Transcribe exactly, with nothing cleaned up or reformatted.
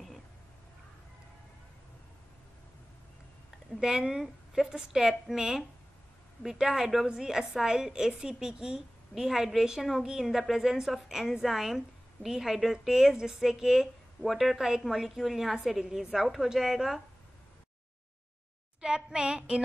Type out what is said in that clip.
हैं। Then fifth step में beta hydroxy acyl A C P की डिहाइड्रेशन होगी in the presence of enzyme dehydratase, जिससे कि वाटर का एक मॉलिक्यूल यहाँ से रिलीज आउट हो जाएगा। स्टेप में।